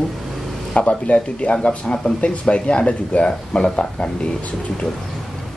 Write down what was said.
Apabila itu dianggap sangat penting, sebaiknya Anda juga meletakkan di subjudul.